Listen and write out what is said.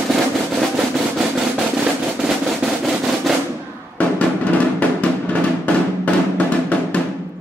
(no speech)